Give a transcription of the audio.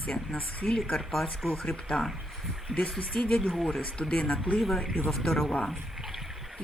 На схилі Карпатського хребта, де сусідять гори Студена Клива і Вовторова.